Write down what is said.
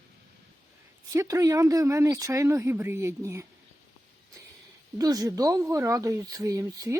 Ці троянди у мене чайно-гібридні. Дуже довго радують своїм цвітом.